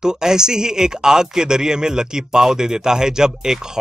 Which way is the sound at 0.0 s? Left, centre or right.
Centre.